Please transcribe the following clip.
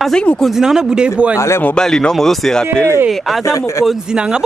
Azalaki mokonzi na nga na bude ebwani. Ale mobali no mozo se rappeler. Aza mokonzi na nga.